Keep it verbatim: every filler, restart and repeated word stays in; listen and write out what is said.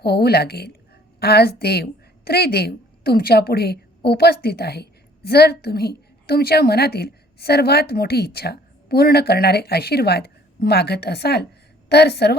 होऊ लागेल. आज देव त्रिदेव तुमच्यापुढे उपस्थित आहे. जर तुम्ही तुमच्या मनातील सर्वात मोठी इच्छा पूर्ण करणारे आशीर्वाद मागत असाल तर सर्व.